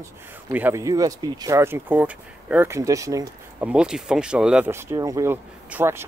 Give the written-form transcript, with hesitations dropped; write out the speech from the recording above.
We have a USB charging port, air conditioning, a multifunctional leather steering wheel, traction.